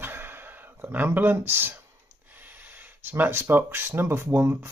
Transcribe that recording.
Got an ambulance. It's Matchbox number 1.